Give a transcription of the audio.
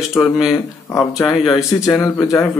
Store में आप जाएं या इसी चैनल पे जाएं।